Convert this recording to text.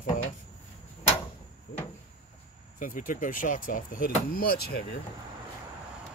Off. Since we took those shocks off, the hood is much heavier.